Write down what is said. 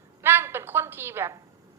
นางเป็นคนที่แบบ